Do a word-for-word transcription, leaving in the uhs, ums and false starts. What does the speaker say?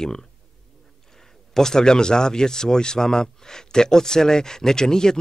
Postavljam zavjet svoj s vama, te odsele neće nijedno.